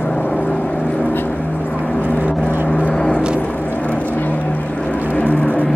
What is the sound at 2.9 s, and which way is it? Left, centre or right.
Vehicle, centre.